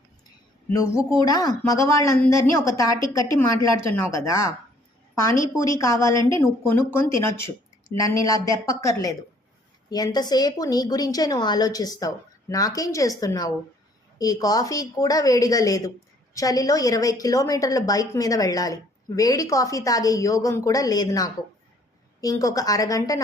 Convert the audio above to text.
నువ్వు కూడా మగవాళ్ళందర్నీ ఒక తాటికి కట్టి మాట్లాడుతున్నావు కదా. పానీపూరి కావాలంటే నువ్వు కొనుక్కొని తినొచ్చు. నన్నిలా దెప్పక్కర్లేదు. ఎంతసేపు నీ గురించే నువ్వు ఆలోచిస్తావు. నాకేం చేస్తున్నావు? ఈ కాఫీ కూడా వేడిగా లేదు. చలిలో 20 కిలోమీటర్లు బైక్ మీద వెళ్ళాలి. వేడి కాఫీ తాగే యోగం కూడా లేదు నాకు. ఇంకొక అరగంట.